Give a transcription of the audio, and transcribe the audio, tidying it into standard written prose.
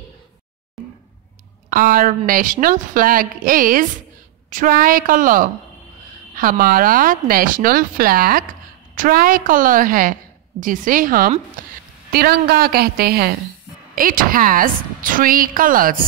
Our national flag is tricolour. हमारा national flag tricolour है, जिसे हम तिरंगा कहते हैं। It has three colours.